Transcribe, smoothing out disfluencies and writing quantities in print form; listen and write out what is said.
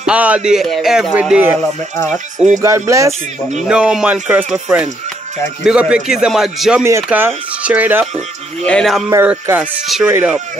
All day, every day. All of my heart. Oh, God bless. No man curse my friend. Thank you. Big up your kids, them at Jamaica, straight up. Yeah. And America, straight up.